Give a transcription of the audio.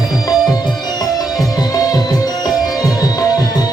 (no speech)